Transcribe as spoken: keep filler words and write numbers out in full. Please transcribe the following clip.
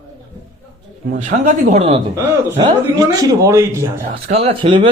সাংঘাতিক ঘটনা তো। হ্যাঁ, তো সাংঘাতিক মানে? বিচ্ছিরি বড় ইতিহাস। আজকালকার ছেলে।